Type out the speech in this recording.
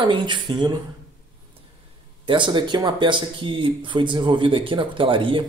Extremamente fino. Essa daqui é uma peça que foi desenvolvida aqui na cutelaria.